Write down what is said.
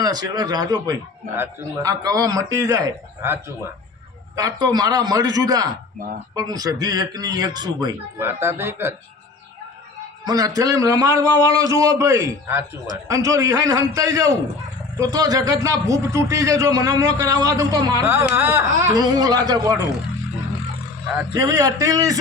Shadow જાજો ભાઈ. સાચું માં. આ કવા મટી જાય. સાચું માં. આ તો મારા મઢ જુદા, પણ હું સધી એકની એક છું ભાઈ. માતા તો એક જ. મને હથેલીમાં રમાડવા વાળો જુઓ ભાઈ. સાચું માં. અને જો રિહાઈને હંતાઈ જવું તો જગતના ભૂપ તૂટી જાય. જો મનમણો કરાવવા દઉં તો મારું વાહ, વાહ. ધૂણું લાગે ગોડું. સાચું. એવી હટેલી.